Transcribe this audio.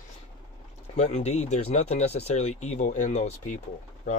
But indeed, there's nothing necessarily evil in those people, right?